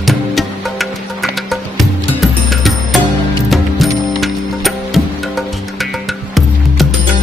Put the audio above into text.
(no speech)